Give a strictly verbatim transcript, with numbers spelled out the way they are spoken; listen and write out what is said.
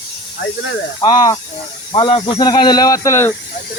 ఆ, మళ్ళా కూర్చున్న కానీ లేవత్తలేదు.